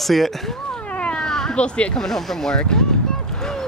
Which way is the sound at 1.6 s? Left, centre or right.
Left.